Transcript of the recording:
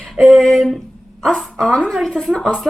A'nın haritasını asla.